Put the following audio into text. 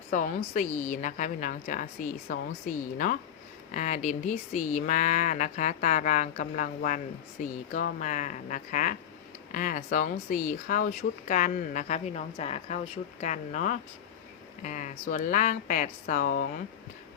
24นะคะพี่น้องจ๋า424เนาะ เด่นที่ 4 มานะคะ ตารางกำลังวัน 4 ก็มานะคะ24เข้าชุดกันนะคะ พี่น้องจ๋าเข้าชุดกันเนาะ ส่วนล่าง 82